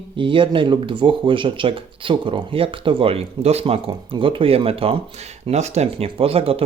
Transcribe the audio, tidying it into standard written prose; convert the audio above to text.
I jednej lub dwóch łyżeczek cukru, jak kto woli, do smaku. Gotujemy to. Następnie po zagotowaniu